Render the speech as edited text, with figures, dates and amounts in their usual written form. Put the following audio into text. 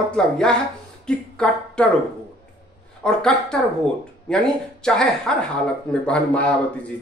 मतलब यह कि कट्टर वोट, और कट्टर वोट यानी चाहे हर हालत में बहन मायावती जी।